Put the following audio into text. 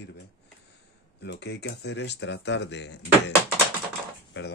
Lo que hay que hacer es tratar de perdón.